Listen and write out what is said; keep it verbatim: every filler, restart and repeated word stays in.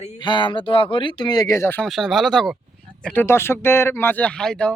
হ্যাঁ, আমরা দোয়া করি তুমি এগিয়ে যাও, সমস্যা নেই, ভালো থাকো। একটু দর্শকদের মাঝে হাই দাও।